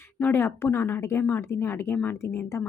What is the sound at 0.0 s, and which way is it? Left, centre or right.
Speech, left.